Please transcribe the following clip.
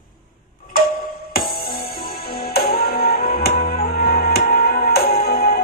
(no speech)